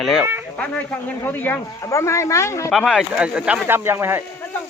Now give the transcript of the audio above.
แล้ว ป้าให้เงินเขาหรือยัง เอาให้ไหม ปั๊มให้ จำยังไม่ให้ ไม่ต้อง